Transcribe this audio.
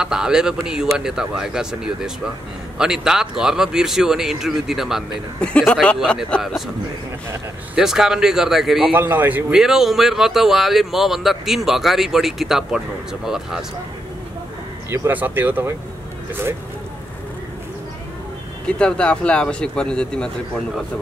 हालेर पनि युवा नेता भएका छन् यो देशमा। अनि दाँत घरमा बिर्स्यो भने इन्टरभ्यू दिन मान्दैन, त्यस्ता युवा नेताहरू छन्। त्यस कारणले गर्दाखेरि मेरो उमेरमा त उहाँले मभन्दा 3 भकारी बढी किताब पढ्नुहुन्छ, मलाई थाहा छ। यो कुरा सत्य हो तपाईँ? त्यसो भए किताब त आफूलाई आवश्यक पर्ने जति मात्रै पढ्नुपर्छ।